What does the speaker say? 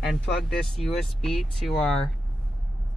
And plug this USB to our